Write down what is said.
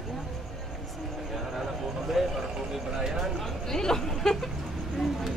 Naghaharana po kami para po kay Brian. Hello.